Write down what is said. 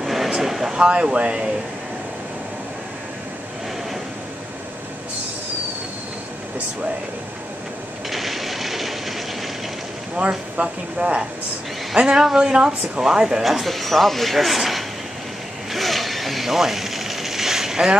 I'm going to take the highway this way. More fucking bats. And they're not really an obstacle either. That's the problem. They're just annoying. And they're